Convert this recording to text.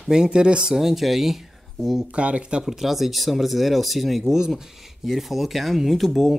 Bem interessante aí. O cara que tá por trás da edição brasileira é o Sidney Gusman, e ele falou que é muito bom.